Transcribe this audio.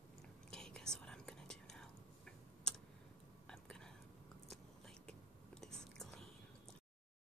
Okay, guess what I'm gonna do now? I'm gonna lick this clean.